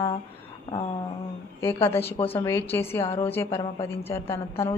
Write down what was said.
ఏకాదశి కోసం వెయిట్ చేసి ఆ రోజే పరమపదించారు. తను.